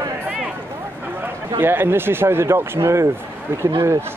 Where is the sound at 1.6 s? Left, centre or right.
Right.